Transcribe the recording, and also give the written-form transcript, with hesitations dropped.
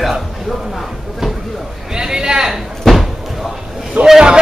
Så ja.